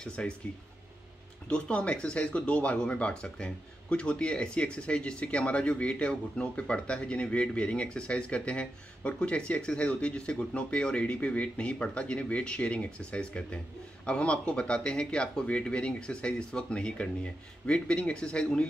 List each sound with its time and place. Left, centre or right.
0.0 s speech: centre
1.5 s speech: centre